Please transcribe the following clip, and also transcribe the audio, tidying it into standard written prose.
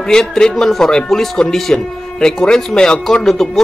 Appropriate treatment for epulis condition. Recurrence may occur due to poor